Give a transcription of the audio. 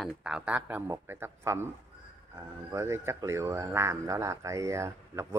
Tạo tác ra một cái tác phẩm với cái chất liệu làm đó là cây lộc vừng.